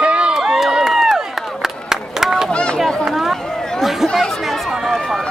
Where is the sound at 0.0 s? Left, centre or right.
Right.